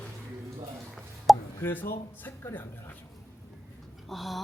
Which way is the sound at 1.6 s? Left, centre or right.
Left.